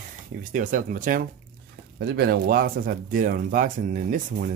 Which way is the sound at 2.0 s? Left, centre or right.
Right.